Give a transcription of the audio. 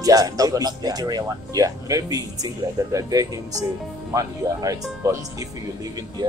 Togo, not Nigeria one. Yeah, maybe he think like that. I tell him, say, man, you are right. But if you live in here.